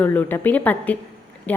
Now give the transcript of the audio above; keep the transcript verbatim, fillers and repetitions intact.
ഉള്ളൂ കേട്ടോ. പിന്നെ പത്തി.